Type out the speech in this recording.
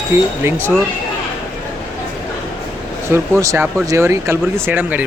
ಲಿಂಗ್ಸೂರ್, ಸುರ್ಪುರ್, ಶಾಪುರ್, ಜೇವರ್ಗಿ, ಕಲಬುರ್ಗಿ, ಸೇಡಂ ಗಾಡಿ.